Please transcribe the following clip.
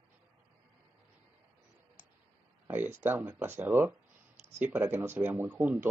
Ahí está, un espaciador, ¿sí? Para que no se vea muy junto.